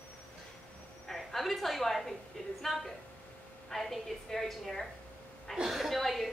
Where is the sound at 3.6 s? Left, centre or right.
Centre.